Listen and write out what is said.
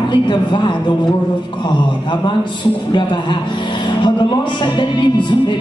Divide the word of God. The Lord said that.